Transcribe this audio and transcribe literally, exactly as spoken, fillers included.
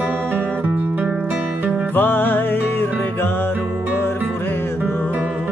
Vai regar o arvoredo.